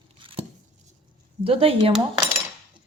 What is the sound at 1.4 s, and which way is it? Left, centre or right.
Speech, right.